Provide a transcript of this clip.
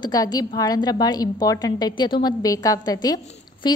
ಗಾಗಿ ಭಾಳ ಅಂದ್ರೆ ಭಾಳ ಇಂಪಾರ್ಟೆಂಟ್ ಐತಿ ಅದು ಮತ್ತು ಬೇಕಾಗ್ತೈತಿ.